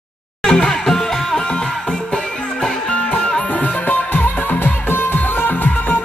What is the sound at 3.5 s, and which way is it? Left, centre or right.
Music, left.